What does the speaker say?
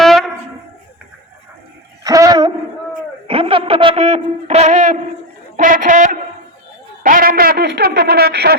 সেই হিন্দুত্ববাদী প্রভু করেছেন, তার আমরা দৃষ্টান্তমূলক।